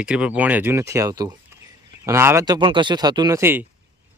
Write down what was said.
દીકરી પર પાણી હજુ નથી આવતું અને આવે તો પણ કશું થતું નથી.